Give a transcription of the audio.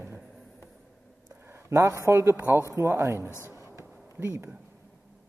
Nachfolge braucht nur eines: Liebe.